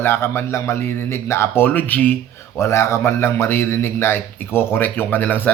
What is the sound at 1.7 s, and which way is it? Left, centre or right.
Speech, left.